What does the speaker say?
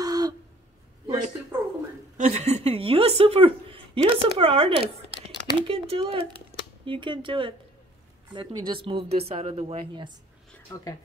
You're superwoman. You're super artist. You can do it. You can do it. Let me just move this out of the way. Yes. Okay.